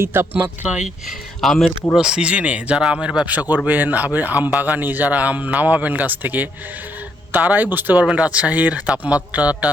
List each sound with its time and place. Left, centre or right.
0.0 s speech: right
0.3 s a man's voice: right
1.4 s speech: centre
2.0 s a man's voice: centre; by 8.0 s right
8.1 s a man's voice: right